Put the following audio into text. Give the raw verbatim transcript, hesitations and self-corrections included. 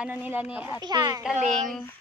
Ano nila ni Ate Kaling.